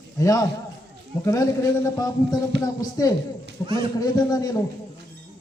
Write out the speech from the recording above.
అయ్యా, ఒకవేళ ఇక్కడ ఏదైనా పాపం తలంపు నాకు వస్తే, ఒకవేళ ఇక్కడ ఏదైనా నేను